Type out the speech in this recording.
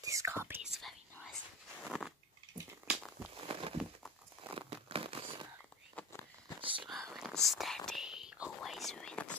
This carpet is very nice. Slowly, slow and steady, always wins.